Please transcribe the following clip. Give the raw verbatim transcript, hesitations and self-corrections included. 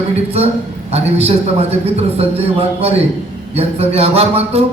कमिटीचं आणि विशेषतः माझे मित्र संजय वाघमारे यांचा मी आभार मानतो.